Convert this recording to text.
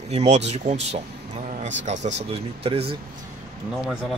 Em modos de condução. Nesse caso dessa 2013, não, mas ela